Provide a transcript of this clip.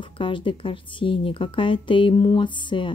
В каждой картине, какая-то эмоция.